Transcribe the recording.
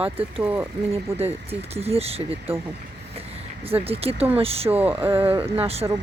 То мені буде тільки гірше від того. Завдяки тому, що наша робота.